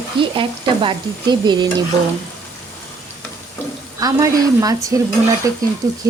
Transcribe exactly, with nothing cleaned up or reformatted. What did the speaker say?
কি একটা বাটিতে বেড়ে নেব। আমার এই মাছের ভুনাটা কিন্তু।